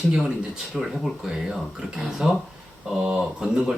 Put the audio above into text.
신경을 이제 치료를 해볼 거예요. 그렇게 해서 걷는 걸.